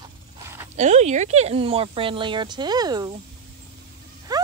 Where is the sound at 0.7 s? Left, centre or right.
Right.